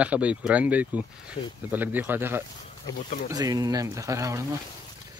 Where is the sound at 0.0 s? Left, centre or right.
Centre.